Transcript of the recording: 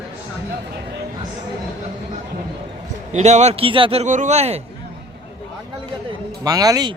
এটা আবার কি জাতের গরু ভাই? বাঙালি।